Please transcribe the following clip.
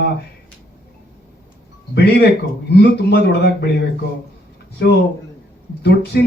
ಬೆಳಿಬೇಕು, ಇನ್ನೂ ತುಂಬ ದೊಡ್ಡದಾಗಿ ಬೆಳಿಬೇಕು. ಸೊ ದೊಡ್ಡ ಸಿನಿಮಾ.